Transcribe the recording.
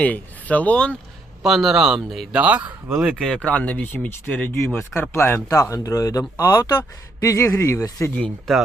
Салон, панорамний дах, великий екран на 8,4 дюйма з CarPlay та Android Auto, підігріви сидінь та